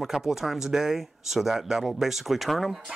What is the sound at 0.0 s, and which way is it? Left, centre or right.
Speech, centre.